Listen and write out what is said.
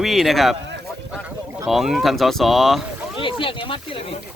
วีนะครับ ของท่านสส นี่เสียกนี่มัดที่เลยนี่